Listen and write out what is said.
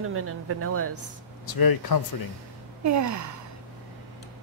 Cinnamon and vanilla is... It's very comforting. Yeah.